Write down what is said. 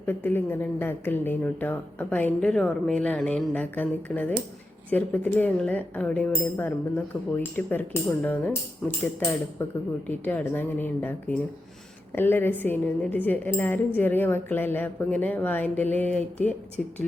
ചെറുപ്പത്തിൽ ഇങ്ങനെ ഉണ്ടാക്കലുണ്ടേനു കേട്ടോ. അപ്പോൾ അതിന്റെ ഒരു ഓർമ്മയിലാണ് ഉണ്ടാക്കാൻ നിൽക്കുന്നത്. ചെറുപ്പത്തിൽ ഞങ്ങൾ അവിടെയും ഇവിടെയും പറമ്പിൽ നിന്നൊക്കെ പോയിട്ട് പെറുക്കി കൊണ്ടുവന്ന് മുറ്റത്തെ അടുപ്പൊക്കെ കൂട്ടിയിട്ട് അവിടെ നിന്ന് അങ്ങനെ ഉണ്ടാക്കിനു. നല്ല രസമായിരുന്നു. എന്നിട്ട് എല്ലാവരും ചെറിയ മക്കളല്ലേ, അപ്പോൾ ഇങ്ങനെ വായന്റെ ഇലയായിട്ട് ചുറ്റിൽ.